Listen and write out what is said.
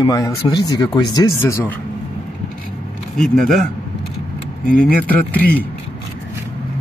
Внимание, смотрите, какой здесь зазор. Видно, да? Миллиметра 3.